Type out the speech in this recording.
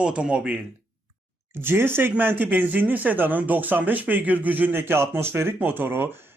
otomobil. C segmenti benzinli sedanın 95 beygir gücündeki atmosferik motoru,